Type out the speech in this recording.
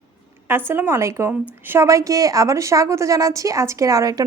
আসসালামু আলাইকুম সবাইকে, আবারও স্বাগত জানাচ্ছি আজকের আরও একটা।